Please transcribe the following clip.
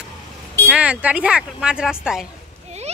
হ্যাঁ দাঁড়িয়ে থাক মাঝ রাস্তায়।